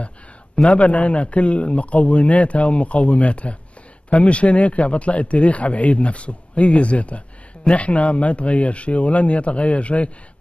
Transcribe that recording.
ما بنينا كل مقوماتها ومقوماتها. فمشان هيك بتلاقي التاريخ عم بعيد نفسه، هي ذاتها. نحن ما تغير شيء ولن يتغير شيء.